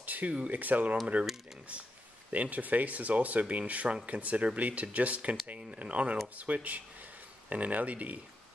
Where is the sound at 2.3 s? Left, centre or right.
Right.